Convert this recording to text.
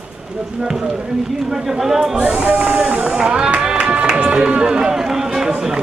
Είναι ο Τσουλάκος θα κάνει γύρισμα κεφαλιά.